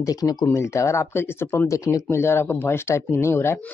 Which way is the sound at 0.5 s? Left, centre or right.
Left.